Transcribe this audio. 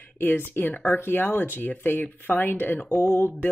Is in archaeology. If they find an old